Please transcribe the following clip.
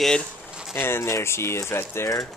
And there she is right there.